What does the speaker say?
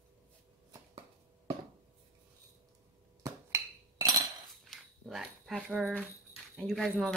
Black pepper. And you guys know